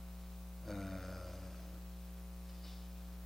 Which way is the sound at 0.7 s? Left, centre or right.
Centre.